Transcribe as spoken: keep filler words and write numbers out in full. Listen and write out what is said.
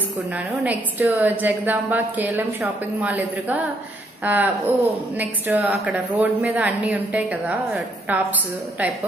తీసుకున్నాను. Next Jagadamba కేలం shopping mall ఎదురుగా ఓ next అక్కడ రోడ్ మీద అన్ని ఉంటాయి కదా టాప్స్ టైప్.